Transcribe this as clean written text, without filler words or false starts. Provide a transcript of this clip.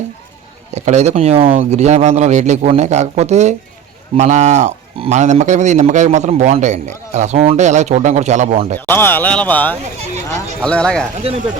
ఇక్కడైతే కొంచెం గిరిజన ప్రాంతంలో రేట్లు ఎక్కువ ఉన్నాయి. కాకపోతే మన మన నిమ్మకాయ మీద ఈ నిమ్మకాయలు మాత్రం బాగుంటాయండి. రసం ఉంటే ఎలా చూడడానికి కూడా చాలా బాగుంటాయి. అలా ఎలా అలా ఎలాగా?